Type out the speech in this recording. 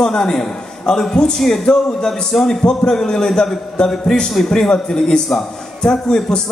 Nanijeli. Ali upućuje dovu da bi se oni popravili ili da bi prišli i prihvatili islam. Tako je poslanik.